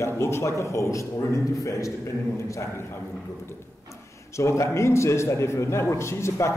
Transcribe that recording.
That looks like a host or an interface, depending on exactly how you interpret it. So what that means is that if a network sees a packet